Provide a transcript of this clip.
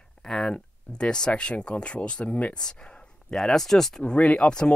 And this section controls the mids. Yeah, that's just really optimal.